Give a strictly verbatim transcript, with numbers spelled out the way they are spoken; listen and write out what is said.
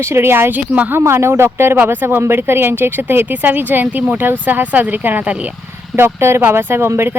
शिर्डी आयोजित महामानव डॉक्टर बाबासाहेब आंबेडकर यांची एकशे तेहतीसावी जयंती मोठ्या उत्साहात साजरी करण्यात आली आहे. डॉक्टर बाबासाहेब आंबेडकर.